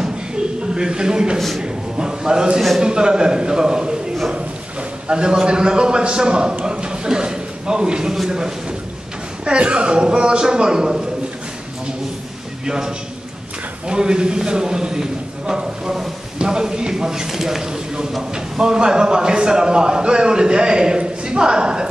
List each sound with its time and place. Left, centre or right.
0.7 s a man's voice: centre
5.0 s a man's voice: right
12.6 s a man's voice: centre